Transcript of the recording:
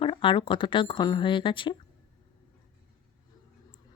আরও কতটা ঘন হয়ে গেছে।